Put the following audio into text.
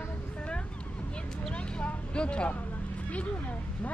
دو تا. یه دونه.